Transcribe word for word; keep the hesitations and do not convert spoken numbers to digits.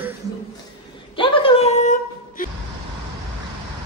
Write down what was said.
Gel bakalım.